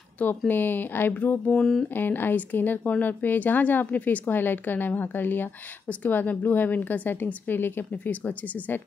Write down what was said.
तो अपने eyebrow bone and eyes के इनर कॉर्नर पे जहाँ जहाँ अपने फेस को हाईलाइट करना है वहाँ कर लिया। उसके बाद मैं ब्लू हेवन का सेटिंग स्प्रे लेके अपने फेस को अच्छे से सेट।